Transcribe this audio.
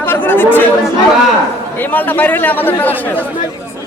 এই মালটা বাইরে হলে আমাদের মেলা শেষ।